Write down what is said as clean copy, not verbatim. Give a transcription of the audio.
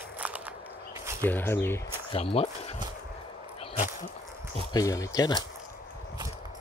Giờ hơi bị rậm quá. Rậm rập. Ồ, cái giờ này chết rồi.